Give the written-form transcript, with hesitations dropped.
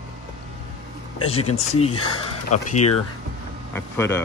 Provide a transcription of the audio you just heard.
As you can see up here, I put a